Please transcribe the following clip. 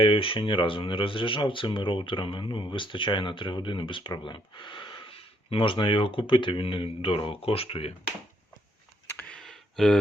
Його ще ні разу не розряджав цими роутерами. Ну, вистачає на 3 години без проблем. Можна його купити, він недорого коштує.